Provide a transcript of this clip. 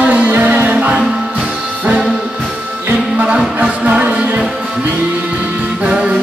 Neuen Anfällt, immer dann das Neue, Liebe.